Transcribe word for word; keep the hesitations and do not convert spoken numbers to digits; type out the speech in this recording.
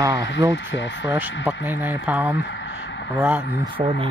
Uh, roadkill, fresh, buck ninety-nine a pound. Rotten, four ninety.